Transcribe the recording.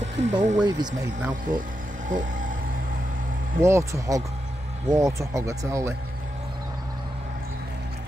Fucking boll weevils, mate, now. Look, look. Water hog. Water hog, I tell you.